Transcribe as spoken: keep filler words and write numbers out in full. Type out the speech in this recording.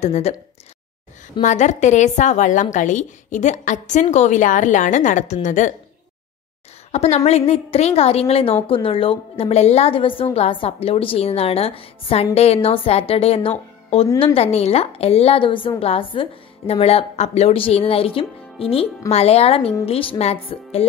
നടത്തുന്നത്. Mother Teresa വള്ളം കളി ഇത് അച്ചൻ കോവിലാറിലാണ് നടത്തുന്നത്. അപ്പം നമ്മൾ ഇന്ന് ഇത്രയും കാര്യങ്ങളെ നോക്കുന്നുള്ളൂ. നമ്മൾ എല്ലാ ദിവസവും ക്ലാസ് അപ്ലോഡ് ചെയ്യുന്നതാണ്. സൺഡേ എന്നോ സാറ്റർഡേ എന്നോ ഒന്നും തന്നെയില്ല, എല്ലാ ദിവസവും ക്ലാസ് നമ്മൾ അപ്ലോഡ് ചെയ്യുന്നതായിരിക്കും. ഇനി മലയാളം, ഇംഗ്ലീഷ്, മാത്സ് എല്ലാ